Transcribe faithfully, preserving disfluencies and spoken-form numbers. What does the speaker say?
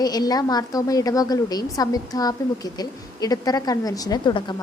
എല്ലാ മാർത്തോമ ഇടവകളുടെയും സംയുക്താഭിമുഖ്യത്തിൽ ഇടത്തറ കൺവെൻഷന് തുടക്കമായി.